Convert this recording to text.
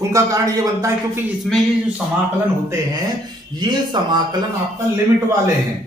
उनका कारण ये बनता है क्योंकि इसमें ये जो समाकलन होते हैं ये समाकलन आपका लिमिट वाले हैं।